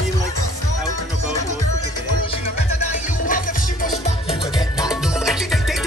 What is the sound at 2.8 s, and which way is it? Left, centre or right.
Music, left.